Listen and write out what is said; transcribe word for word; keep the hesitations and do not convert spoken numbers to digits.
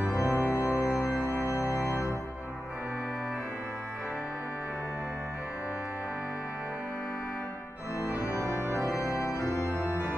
(no speech)